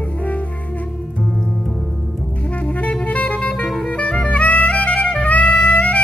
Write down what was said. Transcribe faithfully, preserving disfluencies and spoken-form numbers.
(no speech)